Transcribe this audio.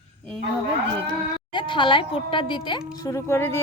এইভাবে দিয়ে দিই। থালায় পুরটা দিতে শুরু করে দিয়ে।